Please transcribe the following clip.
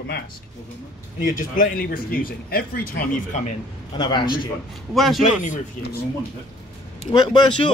A mask. And you're just blatantly refusing every time you've come in and I've asked you. Where's yours? Blatantly refused. Where's yours?